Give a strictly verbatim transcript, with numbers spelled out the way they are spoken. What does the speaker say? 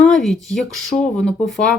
Навіть якщо воно по факту.